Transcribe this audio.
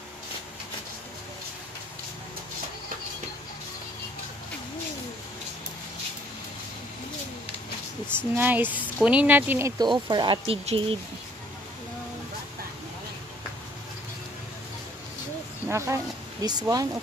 It's nice. Kunin natin ito, oh, for Ate Jade. Naka, this one.